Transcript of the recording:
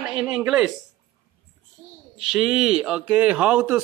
In English? She. She. Okay, how to